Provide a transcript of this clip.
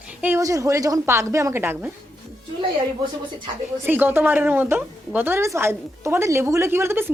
এই বছর হলে যখন পাকবে আমাকে ডাকবে। চলে যাবি বসে বসে ছাদে বসে। সেই গতবারের মতো। গতবারে বেশ তোমাদের লেবুগুলো কি বলতো বেশ।